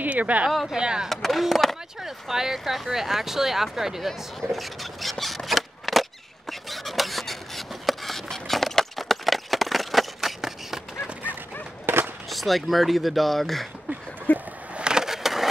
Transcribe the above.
Get your back. Oh, okay. Yeah. Ooh, I might try to firecracker it actually after I do this. Just like Murdy the dog.